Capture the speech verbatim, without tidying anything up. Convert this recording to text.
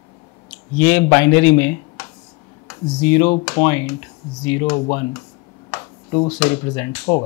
ये बाइनरी में zero point zero one two से रिप्रेजेंट होगा।